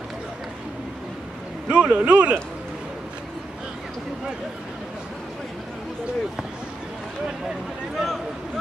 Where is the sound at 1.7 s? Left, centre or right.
Right.